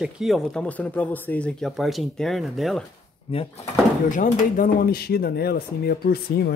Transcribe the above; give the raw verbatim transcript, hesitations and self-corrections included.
Aqui, ó, vou estar mostrando pra vocês aqui a parte interna dela, né? Eu já andei dando uma mexida nela, assim, meio por cima.